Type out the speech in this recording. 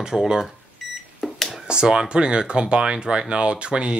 Controller. So I'm putting a combined right now 20